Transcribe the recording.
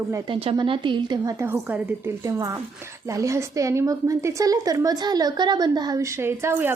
नाही. त्यांच्या मनात येईल तेव्हा त्या होकार देतील. तेव्हा लाली हसते आणि मग म्हणते, चला तर मग झालं, करा बंद हा विषय, जाऊया.